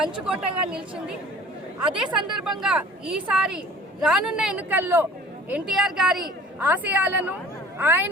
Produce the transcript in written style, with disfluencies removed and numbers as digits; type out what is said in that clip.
కంచుకోటగా నిలిచింది. అదే సందర్భంగా ఈసారి రానున్న ఎన్నికల్లో ఎన్టీఆర్ గారి ఆశయాలను, ఆయన